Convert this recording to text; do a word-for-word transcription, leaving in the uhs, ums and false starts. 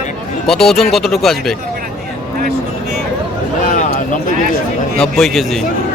কত ওজন কতটুকু আসবে? নব্বই কেজি।